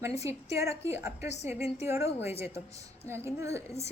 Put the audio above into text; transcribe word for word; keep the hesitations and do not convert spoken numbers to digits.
মানে fifth year কি after seventh ইয়ারও হয়ে যেত, কিন্তু।